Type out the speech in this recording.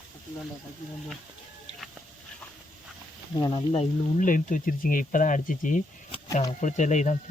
நல்லா உள்ள இழுத்து வச்சிருச்சுங்க. இப்போ தான் அடிச்சிச்சு. பிடிச்சதுல இதான்.